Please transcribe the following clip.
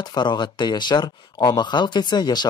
Farog'atda yashar, omma xalq esa yashab.